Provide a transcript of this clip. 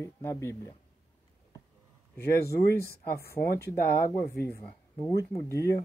Na Bíblia. Jesus, a fonte da água viva. No último dia,